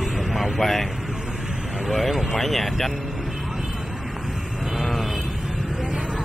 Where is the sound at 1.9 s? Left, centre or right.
Centre.